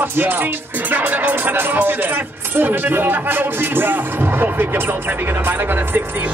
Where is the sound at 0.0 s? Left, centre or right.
Right.